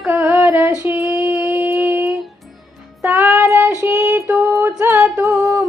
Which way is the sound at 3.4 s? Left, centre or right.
Right.